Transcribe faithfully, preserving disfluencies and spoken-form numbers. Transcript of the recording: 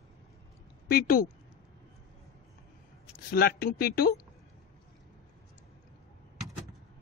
P two. Selecting P two.